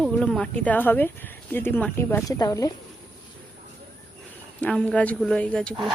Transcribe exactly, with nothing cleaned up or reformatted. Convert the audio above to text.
ওগুলো মাটি দেওয়া হবে, যদি মাটি বাঁচে তাহলে। আম গাছগুলো, এই গাছগুলো।